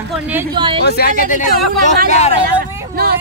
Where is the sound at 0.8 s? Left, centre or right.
Left.